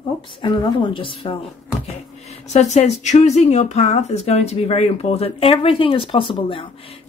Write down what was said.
Oops, and another one just fell. Okay. So it says choosing your path is going to be very important. Everything is possible now.